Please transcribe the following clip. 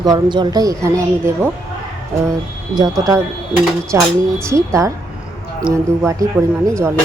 গরম জলটাই এখানে আমি দেব। যতটা চাল নিয়েছি তার 2 বাটি পরিমাণে জল।